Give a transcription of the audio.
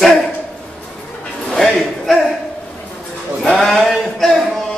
8, 9.